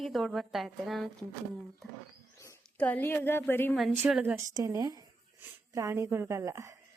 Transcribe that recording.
ದೊಡ್ಡ ಬರ್ತಾ ಐತೆ, ನಾನು ತಿಂತೀನಿ ಅಂತ. ಕಲಿಯುಗ ಬರೀ ಮನುಷ್ಯಗಳಿಗಷ್ಟೇ, ಪ್ರಾಣಿಗಳಿಗಲ್ಲ.